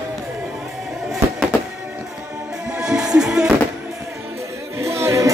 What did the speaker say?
Magic System.